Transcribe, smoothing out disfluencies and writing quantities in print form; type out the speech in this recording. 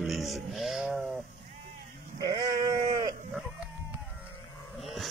Lise.